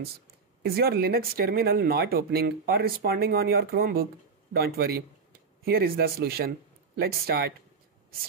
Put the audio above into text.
Is your Linux terminal not opening or responding on your Chromebook? Don't worry. Here is the solution. Let's start.